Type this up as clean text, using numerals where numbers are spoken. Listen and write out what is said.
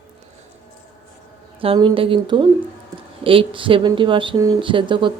চাউমিনটা কিন্তু 70% সেদ্ধ করতে।